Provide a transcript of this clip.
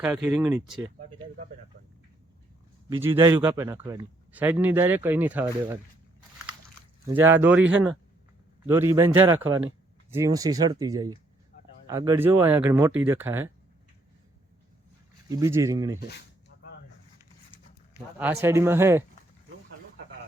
આખી રીંગણી જ છે. બીજી દાયરું કાપી નાખવાની, સાઈડની દારે કંઈ નહીં થવા દેવાની. જે આ દોરી છે ને, દોરી બાંધ્યા રાખવાની, જે ઊંચી ચડતી જાય. આગળ જોવો, અહીંયા આગળ મોટી દેખાય, એ બીજી રીંગણી છે. આ સાઈડમાં છે.